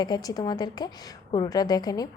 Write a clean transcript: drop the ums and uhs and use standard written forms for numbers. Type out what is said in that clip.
দেখাচ্ছি তোমাদেরকে, পুরোটা দেখে নিই।